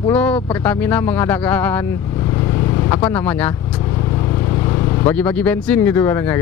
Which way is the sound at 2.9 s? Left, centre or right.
Centre.